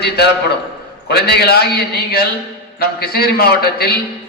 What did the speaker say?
தரப்படும். குழந்தைகளாகிய நீங்கள் நம் கிருஷ்ணகிரி மாவட்டத்தில்